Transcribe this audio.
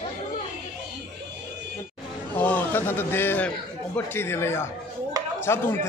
ཨོ་ད་ད་ལྟ་དེ་དགོན་པ་འཁྲིས་དེ་ལ་ཡ་ཇ་བཏུང་དེ།